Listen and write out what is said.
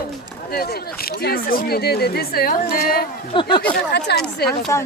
네, 뒤에 쓰실게요. 네, 됐어요. 네. 여기서 같이 앉으세요.